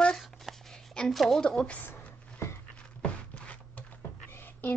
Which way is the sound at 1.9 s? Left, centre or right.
Left.